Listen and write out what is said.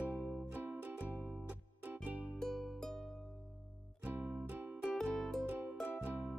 (no speech)